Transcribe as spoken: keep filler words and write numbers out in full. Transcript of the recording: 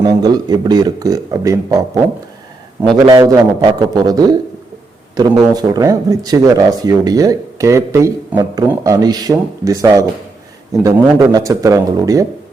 குணங்கள் எப்படி இருக்குது அப்படின்னு பார்ப்போம். முதலாவது நம்ம பார்க்க போகிறது, திரும்பவும் சொல்கிறேன், விருச்சிக ராசியுடைய கேட்டை மற்றும் அனுஷம், விசாகம் இந்த மூன்று நட்சத்திரங்களுடைய.